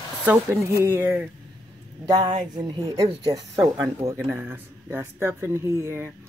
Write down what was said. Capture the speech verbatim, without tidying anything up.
Soap in here, dyes in here. It was just so unorganized. Got stuff in here.